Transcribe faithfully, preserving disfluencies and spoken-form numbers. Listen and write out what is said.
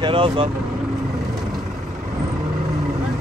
Kirazdan.